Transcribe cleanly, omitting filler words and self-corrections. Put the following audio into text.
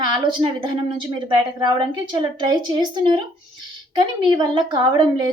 ఆలోచన విధానం నుంచి మీరు బయటకు రావడానికి చాలా ట్రై చేస్తున్నారు. కానీ మీ వల్ల కావడం లేదు.